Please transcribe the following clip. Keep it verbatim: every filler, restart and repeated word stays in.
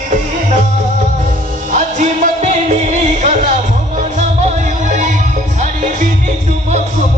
ଆଜି ମତେ ମିଳିଗଲା ମୋ ମନ ମୟୂରୀ, ଛାଡ଼ିବିନି ତୁମକୁ।